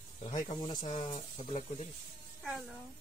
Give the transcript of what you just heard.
So, hi ka muna sa vlog ko din. Hello.